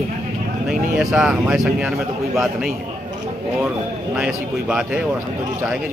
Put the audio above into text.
नहीं, ऐसा हमारे संज्ञान में तो कोई बात नहीं है और ना ऐसी कोई बात है। और हम तो ये चाहेंगे।